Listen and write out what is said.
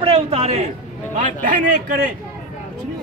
कपड़े उतारे, माँ बहन एक करे।